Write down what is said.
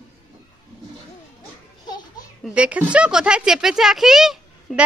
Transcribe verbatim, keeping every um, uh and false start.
দেখেছো কোথায় চেপেছে আখি?